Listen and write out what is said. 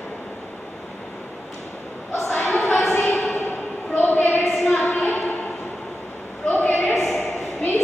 और Cyanophyceae prokaryotes में आती है। Prokaryotes means